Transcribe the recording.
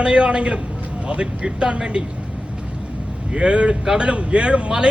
പ്രണയമാണെങ്കിലും അത് കിട്ടാൻ വേണ്ടി 7 കടലും 7 മലയും.